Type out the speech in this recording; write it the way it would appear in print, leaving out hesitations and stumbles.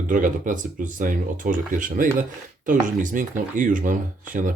Droga do pracy plus zanim otworzę pierwsze maile, to już mi zmiękną i już mam śniadanie.